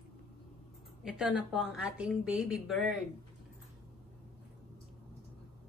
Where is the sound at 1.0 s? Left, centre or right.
Centre.